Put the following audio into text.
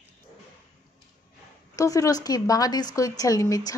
तो फिर उसके बाद इसको एक छलनी में छान।